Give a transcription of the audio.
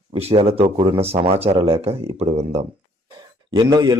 విషయాలతో కూడిన సమాచార లేఖ ఇప్పుడు విందాం. ఎన్నో.